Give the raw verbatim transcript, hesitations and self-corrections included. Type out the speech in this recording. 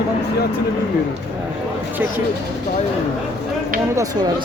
Tam fiyatını bilmiyorum. Çeki Daha iyi olur. Onu da sorarız.